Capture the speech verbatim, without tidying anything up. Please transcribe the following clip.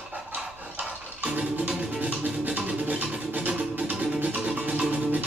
(no speech)